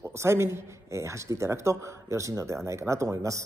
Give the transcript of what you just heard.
抑えめに走っていただくとよろしいのではないかなと思います。